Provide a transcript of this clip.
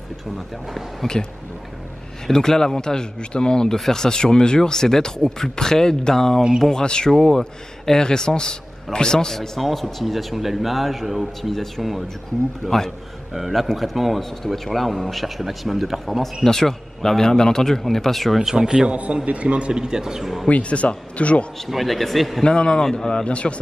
On fait tout en interne. Ok. Donc, Et donc là, l'avantage justement de faire ça sur mesure, c'est d'être au plus près d'un bon ratio air, essence, puissance. Air, essence, optimisation de l'allumage, optimisation du couple. Là, concrètement, sur cette voiture-là, on cherche le maximum de performance. Bien sûr, voilà. Bien entendu, on n'est pas sur une Clio. Sans détriment de fiabilité, attention. Hein. Oui, c'est ça, toujours. J'ai pas envie de la casser. Non, non, non, non, bien sûr.